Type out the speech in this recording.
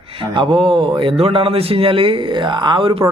അപ്പോൾ എന്തുകൊണ്ടാണെന്ന് വെച്ച് കഴിഞ്ഞാൽ ആ ഒരു